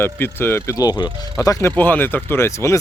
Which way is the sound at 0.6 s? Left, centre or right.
Left.